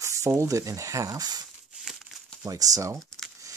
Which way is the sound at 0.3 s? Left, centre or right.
Right.